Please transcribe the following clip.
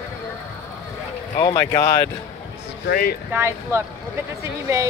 Oh my god. This is great. Guys, look at the thing you made.